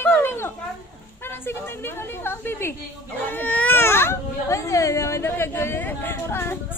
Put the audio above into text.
Lingo. Parang sige naglingo-lingo ang baby. Ha? Ano naman nakagulo.